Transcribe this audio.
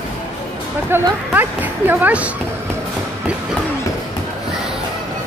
Bakalım. Ay yavaş.